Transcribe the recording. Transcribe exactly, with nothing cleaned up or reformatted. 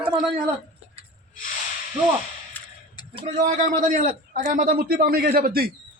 ગાય માતાની હાલત જુઓ મિત્રો, જો આ ગાય માતાની હાલત. આ ગાય માતા મૃત્યુ પામી ગઈ છે બધી.